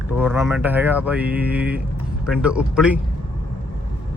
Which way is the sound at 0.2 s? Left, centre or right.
Centre.